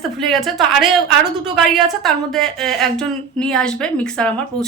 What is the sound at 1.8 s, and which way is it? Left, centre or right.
A woman's voice, centre.